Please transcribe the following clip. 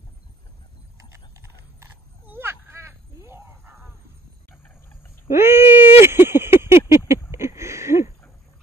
Whee!